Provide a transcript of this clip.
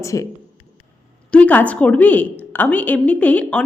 তুই কাজ করবি? আমি এমনিতেই।